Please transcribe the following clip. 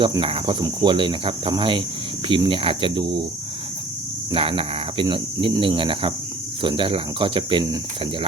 อบหนาพอสมควรเลยนะครับทำให้พิมพ์เนี่ยอาจจะดู หนาๆเป็นนิดนึงนะครับ ส่วนด้านหลังก็จะเป็นสัญลักษณ์